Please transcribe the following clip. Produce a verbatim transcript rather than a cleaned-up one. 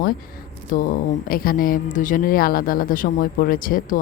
তো এখানে দুজনেরই আলাদা আলাদা সময় পড়েছে। তো।